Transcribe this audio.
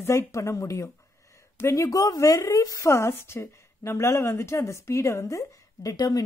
Decide பண்ண முடியும். When you go very fast, நம்மளால வந்துட்டு அந்த ஸ்பீடை வந்து டிட்டர்மின்.